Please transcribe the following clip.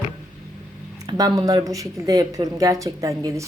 Ben bunları bu şekilde yapıyorum. Gerçekten gelişiyor.